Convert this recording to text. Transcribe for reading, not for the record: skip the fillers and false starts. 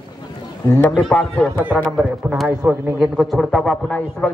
लंबे पास से 17 नंबर है, पुनः इस वक्त गेंद को छोड़ता हुआ पुनः इस वक्त।